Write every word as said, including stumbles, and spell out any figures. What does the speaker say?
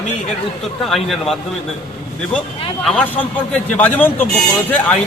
আমি এর উত্তরটা আইনের মাধ্যমে দেব। আমার সম্পর্কে যে বাজে মন্তব্য করেছে, আইন।